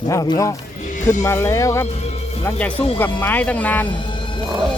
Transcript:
นะพี่น้องขึ้นมาแล้วครับ หลังจากสู้กับไม้ตั้งนาน